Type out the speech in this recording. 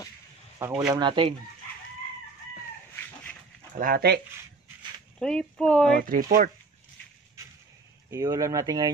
Pangulam natin. Kalahati. 3/4. Oh, 3/4. Iulam natin ngayon.